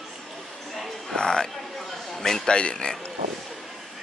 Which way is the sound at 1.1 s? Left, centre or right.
Centre.